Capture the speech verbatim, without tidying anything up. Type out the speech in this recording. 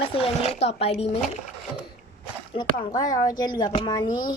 มาซื้ออันนี้ต่อไปดีไหม ในกล่องก็เราจะเหลือประมาณนี้